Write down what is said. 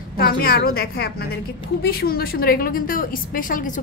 তো আমি আরো দেখাই আপনাদেরকে, খুবই সুন্দর সুন্দর, এগুলো কিন্তু স্পেশাল কিছু।